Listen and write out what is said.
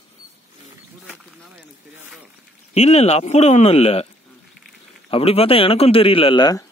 இல்ல இல்ல, அப்படி ஒன்றும் இல்லை. அப்படி பார்த்தா எனக்கும் தெரியலல்ல.